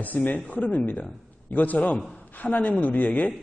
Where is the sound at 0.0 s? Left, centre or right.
Left.